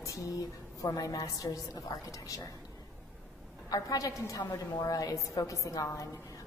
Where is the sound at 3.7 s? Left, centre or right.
Left.